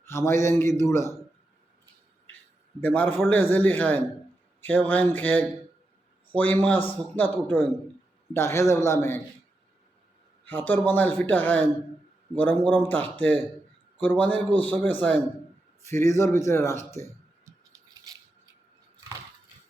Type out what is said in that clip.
হামাই যাইন গি দুড়া। বেমার পড়লে জেলি খাইন, কেউ খাইন খেগ, কই মাছ হুকনাত উঠইন, ডাকে যেবলা মেঘ। হাতর বানাইল ফিটা খাইন গরম গরম থাকতে, কোরবানির গোস সবে চাইন ফ্রিজর ভিতরে রাখতে।